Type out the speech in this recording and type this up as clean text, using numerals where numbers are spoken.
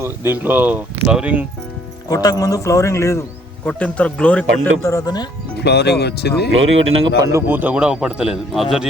దీంట్లో ఫ్లవరింగ్ కొట్టక ముందు ఫ్లవరింగ్ లేదు, కొట్టిన తర్వాత గ్లోరీ కొట్టిన తర్వాతనే ఫ్లవరింగ్ వచ్చింది. గ్లోరీ కొట్టినాక పండు పూత కూడా అవపడతలేదు. అబ్జర్వ్.